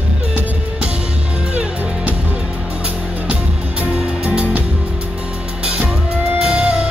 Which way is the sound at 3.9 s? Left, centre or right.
Centre.